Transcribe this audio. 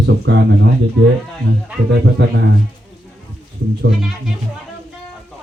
ประสบการณ์หน่อยเนาะเยอะๆนะจะได้พัฒนา ชุมชนนะครับ